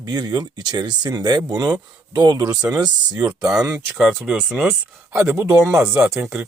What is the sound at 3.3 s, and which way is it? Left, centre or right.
Speech, right.